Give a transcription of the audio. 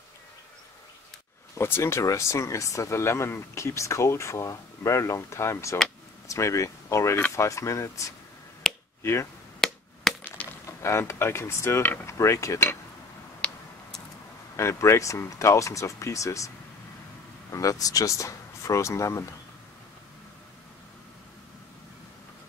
What's interesting is that the lemon keeps cold for a very long time, so it's maybe already 5 minutes here, and I can still break it. And it breaks in thousands of pieces, and that's just frozen lemon.